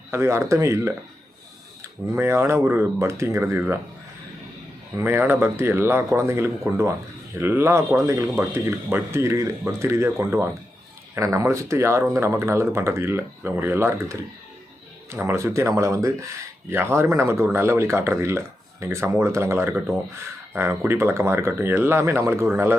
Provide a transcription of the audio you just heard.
அது அர்த்தமே இல்லை. உண்மையான ஒரு பக்திங்கிறது இதுதான். உண்மையான பக்தி எல்லா குழந்தைங்களுக்கும் கொண்டு வாங்க. எல்லா குழந்தைங்களுக்கும் பக்தி ரீதியாக கொண்டு வாங்க. ஏன்னா நம்மளை சுற்றி யாரும் வந்து நமக்கு நல்லது பண்ணுறது இல்லை. இது உங்களுக்கு எல்லாருக்கும் தெரியும். நம்மளை சுற்றி நம்மளை வந்து யாருமே நமக்கு ஒரு நல்ல வழி காட்டுறது இல்லை. நீங்கள் சமூக வலைத்தளங்களாக இருக்கட்டும், குடிப்பழக்கமாக இருக்கட்டும், எல்லாமே நம்மளுக்கு ஒரு நல்ல.